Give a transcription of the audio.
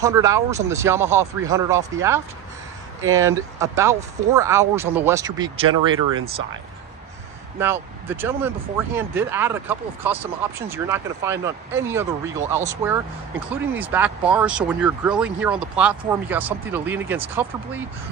100 hours on this Yamaha 300 off the aft, and about 4 hours on the Westerbeke generator inside. Now, the gentleman beforehand did add a couple of custom options you're not going to find on any other Regal elsewhere, including these back bars. So when you're grilling here on the platform, you got something to lean against comfortably.